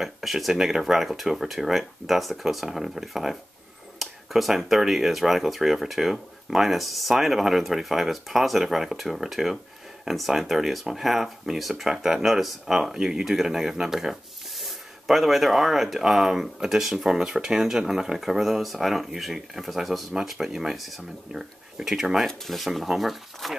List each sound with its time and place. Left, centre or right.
0.0 s speech: centre
22.3 s speech: centre